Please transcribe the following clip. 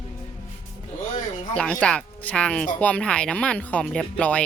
หลังจากช่างคว่ำถ่ายน้ำมันคอมเรียบร้อย